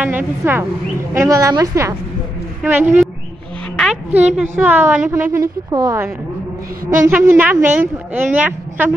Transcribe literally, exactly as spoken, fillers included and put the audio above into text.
Né, pessoal? Eu vou lá mostrar. Como é que ele... Aqui, pessoal, olha como é que ele ficou, olha. Gente, aqui dá vento, ele é só.